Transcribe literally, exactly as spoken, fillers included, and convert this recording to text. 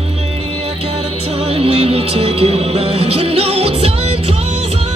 Maniac at a time, we will take it back. You know time crawls.